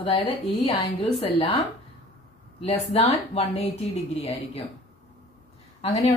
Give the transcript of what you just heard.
അതായത് ഈ ആംഗിൾസ് എല്ലാം less than 180 degree ആയിരിക്കും. അങ്ങനെ.